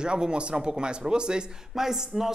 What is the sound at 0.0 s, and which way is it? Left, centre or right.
Speech, right.